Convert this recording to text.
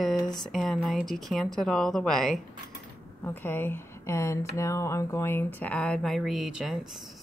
And I decant it all the way. Okay, and now I'm going to add my reagents.